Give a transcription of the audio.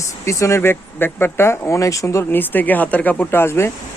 পিছনের ব্যাকপার্টটা অনেক সুন্দর, নিচ থেকে হাতার কাপড়টা আসবে।